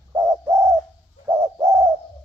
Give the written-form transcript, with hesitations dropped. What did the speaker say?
(no speech)